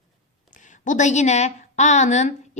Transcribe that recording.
Bu da yine A'nın.